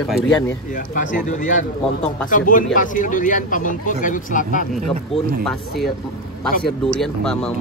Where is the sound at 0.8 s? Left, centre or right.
Left.